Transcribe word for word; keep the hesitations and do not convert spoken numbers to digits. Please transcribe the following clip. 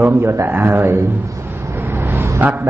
មយកទៅឲ្យអត់។